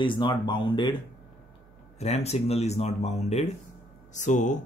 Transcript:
Is not bounded, ramp signal is not bounded, so